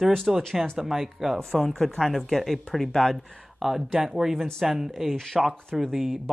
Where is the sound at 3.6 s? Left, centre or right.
Centre.